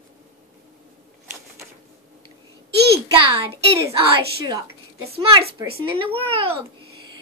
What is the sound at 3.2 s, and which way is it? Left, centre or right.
A child's voice, right.